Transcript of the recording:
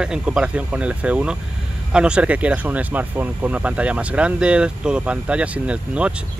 En comparación con el F1, a no ser que quieras un smartphone con una pantalla más grande, todo pantalla sin el notch.